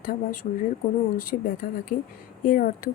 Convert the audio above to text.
বা শরীরের কোনো অংশে ব্যথা থাকে, এর অর্থ।